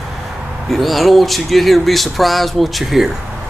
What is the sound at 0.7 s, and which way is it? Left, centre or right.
Speech, centre.